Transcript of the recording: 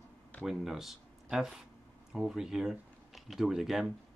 Windows F over here, do it again.